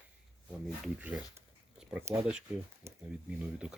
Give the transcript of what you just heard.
Вони йдуть вже з прокладочкою, от на відміну від